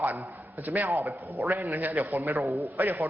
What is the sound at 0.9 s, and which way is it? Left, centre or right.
Speech, right.